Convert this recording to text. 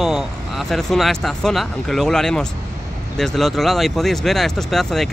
Hacer zoom a esta zona, aunque luego lo haremos desde el otro lado. Ahí podéis ver a estos pedazos de